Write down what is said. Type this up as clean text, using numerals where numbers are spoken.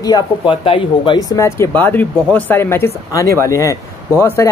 कि आपको पता ही होगा इस मैच के बाद भी बहुत सारे मैचेस आने वाले हैं, बहुत सारे।